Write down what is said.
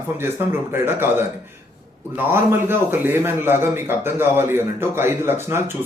Confirm చేస్తాం రుమటాయిడా కాదా అని. నార్మల్ గా ఒక లేమెన్ లాగా మీకు అర్థం కావాలి అని అంటే ఒక 5 లక్షణాలు.